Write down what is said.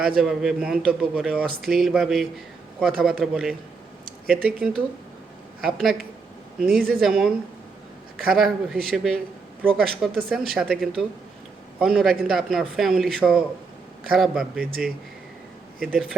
বাজেভাবে মন্তব্য করে, অশ্লীলভাবে কথাবার্তা বলে। এতে কিন্তু আপনাকে নিজে যেমন খারাপ হিসেবে প্রকাশ করতেছেন, সাথে কিন্তু অন্যরা কিন্তু আপনার ফ্যামিলি সহ খারাপ ভাববে যে এদের।